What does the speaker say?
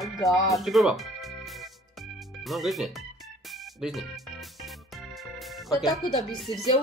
God. Ti probam. No, gryzni. Gryzni. Tako da bi si vzel.